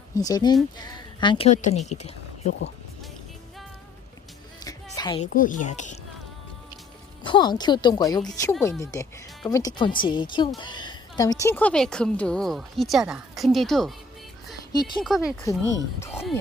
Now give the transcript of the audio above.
이제는 안 키웠던 애기들 요거 419 이야기. 안 키웠던 거야. 여기 키운 거 있는데 로맨틱 펀치 키우고, 그다음에 팅커벨 금도 있잖아. 근데도 이 팅커벨 금이 너무.